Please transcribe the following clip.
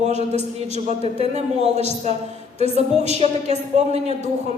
Боже досліджувати, ти не молишся, ти забув, що таке сповнення Духом.